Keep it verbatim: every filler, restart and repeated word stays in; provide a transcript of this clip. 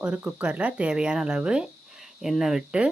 ஒரு குக்கரில் தேவையான அளவு எண்ணெய் விட்டு.